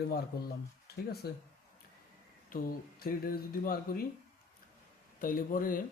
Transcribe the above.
বার করলাম, ঠিক আছে? তো থ্রিটা যদি বার করি, তাইলে পরে।